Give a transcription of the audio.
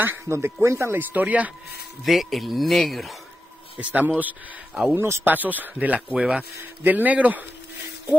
Donde cuentan la historia de El Negro. Estamos a unos pasos de la cueva del Negro.